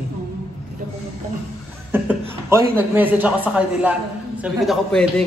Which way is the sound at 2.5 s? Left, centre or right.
Centre.